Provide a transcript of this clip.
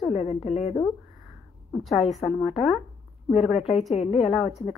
లేదంటే లేదు, చాయిస్ అనమాట. మీరు కూడా ట్రై చేయండి. ఎలా వచ్చింది?